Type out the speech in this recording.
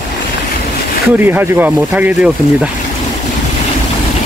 수리하지가 못하게 되었습니다.